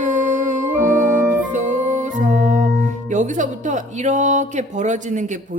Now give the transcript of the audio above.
주옵소서. 여기서부터 이렇게 벌어지는 게 보여요.